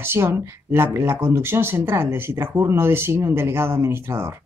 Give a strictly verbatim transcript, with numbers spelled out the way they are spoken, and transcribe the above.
La, la conducción central de SITRAJUR no designe un delegado administrador.